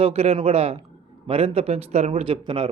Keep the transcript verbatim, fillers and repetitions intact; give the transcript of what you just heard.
సౌకర్యాన్ని కూడా మరింత పెంచుతారని కూడా చెప్తున్నారు.